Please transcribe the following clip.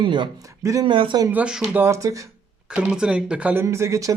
Bilinmiyor. Bilinmeyen sayımıza şurada artık kırmızı renkli kalemimize geçelim.